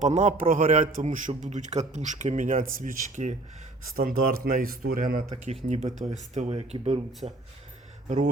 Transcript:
Клапана прогорять, тому що будуть катушки міняти, свічки. Стандартна історія на таких нібито СТО, які беруться.